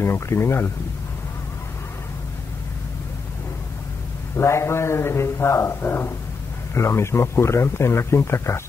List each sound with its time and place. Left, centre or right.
0.0 s a man's voice: left
4.4 s a man's voice: left